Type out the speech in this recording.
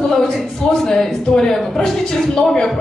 Была очень сложная история, мы прошли через многое.